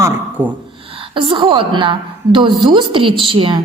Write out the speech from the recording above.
Марку. Згодна. До зустрічі!